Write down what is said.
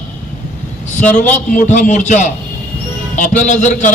सर्वात मोठा मोर्चा आपल्याला जर.